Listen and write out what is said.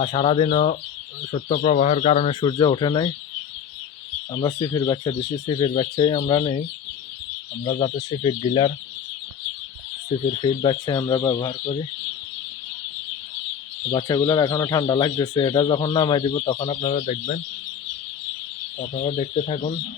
সারাদিনও সত্য প্রবাহের কারণে সূর্য ওঠে নাই। আমরা সিফির বাচ্চা দিছি, সিফির বাচ্চাই আমরা নেই। আমরা যাতে সিফির ডিলার, সিফির ফিড বাচ্চাই আমরা ব্যবহার করি। বাচ্চাগুলোর এখনো ঠান্ডা লাগতেছে, এটা যখন নামাই দিব তখন আপনারা দেখবেন। আপনারা দেখতে থাকুন।